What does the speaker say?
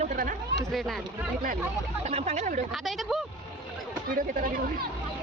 उतरला ना? दुसरे नाही आली. नाही आली. सांगा ना व्हिडिओ. आता येतात भाऊ. व्हिडिओ घेताना.